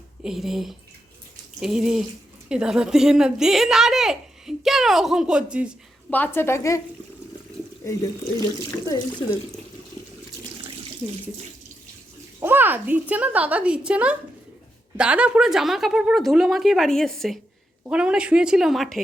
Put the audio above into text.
এই রে, এই রে, এ দাদা দে না, দে না রে, কেন ওরকম করছিস বাচ্চাটাকে? এই দেখো, এই দেখো, কোথায় এসেছে দেখো। এই যে। ওমা, দিচ্ছে না দাদা, দিচ্ছে না দাদা। পুরো জামা কাপড় পুরো ধুলো মাখিয়ে বাড়ি এসছে। ওখানে মনে হয় শুয়েছিল মাঠে।